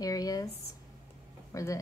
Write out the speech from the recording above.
areas where the